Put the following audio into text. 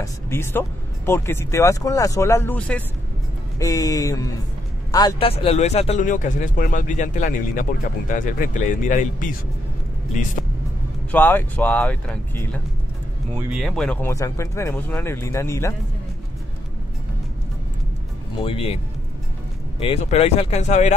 ¿Listo? Porque si te vas con las solas luces altas, las luces altas lo único que hacen es poner más brillante la neblina porque apuntan hacia el frente, le debes mirar el piso. ¿Listo? Suave, suave, tranquila. Muy bien, bueno, como se dan cuenta tenemos una neblina Nila. Muy bien. Eso, pero ahí se alcanza a ver.